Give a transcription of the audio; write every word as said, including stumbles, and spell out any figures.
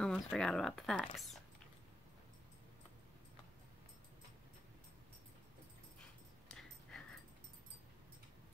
Almost forgot about the facts.